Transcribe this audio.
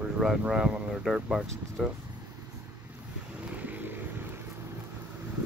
Riding around on their dirt bikes and stuff.